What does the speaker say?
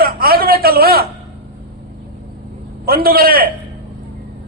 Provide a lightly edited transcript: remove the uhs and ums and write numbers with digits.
ಆಗಬೇಕಲ್ವಾ ಬಂಧುಗಳೇ?